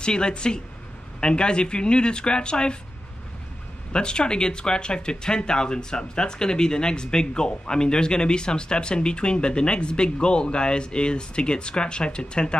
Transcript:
See, let's see. And guys, if you're new to Skratch Life, let's try to get Skratch Life to 10,000 subs. That's gonna be the next big goal. I mean, there's gonna be some steps in between, but the next big goal, guys, is to get Skratch Life to 10,000.